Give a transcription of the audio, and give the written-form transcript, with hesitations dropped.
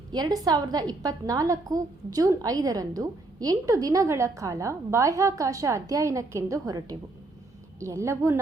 2024 June 5ರಂದು 8 ದಿನಗಳ ಕಾಲ ಬಾಹ್ಯಾಕಾಶ ಅಧ್ಯಯನಕ್ಕೆಂದು ಹೊರಟೆವು. ಎಲ್ಲವೂ.